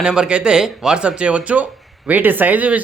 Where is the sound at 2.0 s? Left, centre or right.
Right.